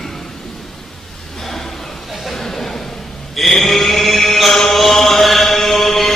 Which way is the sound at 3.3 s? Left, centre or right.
Centre.